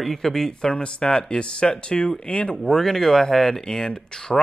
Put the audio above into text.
Ecobee thermostat is set to, and we're gonna go ahead and try